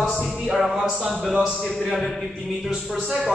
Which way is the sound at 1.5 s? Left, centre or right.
Centre.